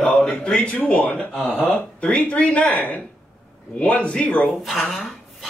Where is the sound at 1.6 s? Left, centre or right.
Left.